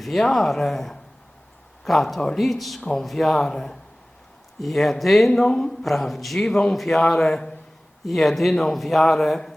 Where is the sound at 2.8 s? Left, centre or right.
Centre.